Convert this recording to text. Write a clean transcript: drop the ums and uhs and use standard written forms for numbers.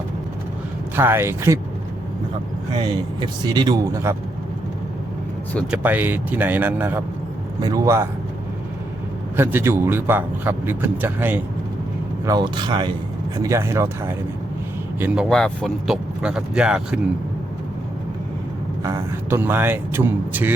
ถ่ายคลิป นะครับ ให้ FC ได้ดูนะครับ ส่วนจะไปที่ไหนนั้นนะครับ ไม่รู้ว่า เพื่อนจะอยู่หรือเปล่าครับ หรือเพื่อนจะให้ เราถ่ายอนุญาตให้เราถ่ายได้ไหม เห็นบอกว่าฝนตกนะครับหญ้าขึ้น ต้นไม้ชุ่มชื้น